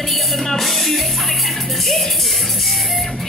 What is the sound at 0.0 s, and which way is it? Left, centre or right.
Music, centre.